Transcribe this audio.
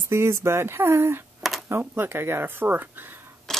These, but oh, look, I got a fur.